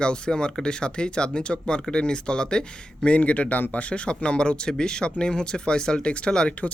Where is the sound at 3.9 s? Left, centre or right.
Left.